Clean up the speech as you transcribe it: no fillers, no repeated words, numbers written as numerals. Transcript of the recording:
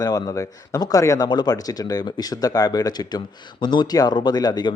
വന്നത്? നമുക്കറിയാം, നമ്മൾ പഠിച്ചിട്ടുണ്ട്, വിശുദ്ധ കഅബയുടെ ചുറ്റും 360-ലധികം.